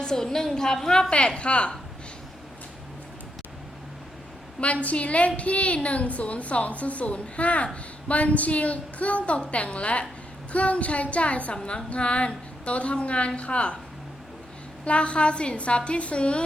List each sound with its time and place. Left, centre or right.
0.0 s a woman's voice: centre
1.4 s a woman's voice: left
4.6 s a woman's voice: left
14.8 s a woman's voice: left